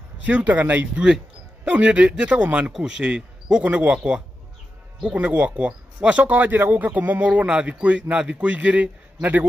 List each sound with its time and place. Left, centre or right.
0.3 s speech: centre